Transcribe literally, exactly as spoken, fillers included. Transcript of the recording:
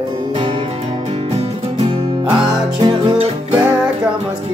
I can't look back, I must keep.